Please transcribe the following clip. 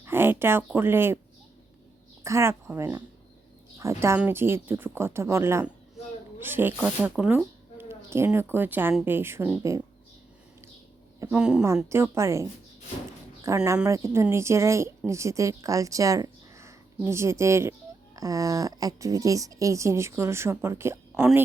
হ্যাঁ, এটা করলে খারাপ হবে না। হয়তো আমি যে দুটো কথা বললাম সেই কথাগুলো কেউ না কেউ জানবে, শুনবে এবং মানতেও পারে। কারণ আমরা কিন্তু নিজেরাই নিজেদের কালচার, নিজেদের অ্যাক্টিভিটিস, এই জিনিসগুলো সম্পর্কে অনেক।